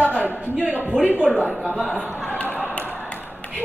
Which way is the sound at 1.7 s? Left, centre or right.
Left.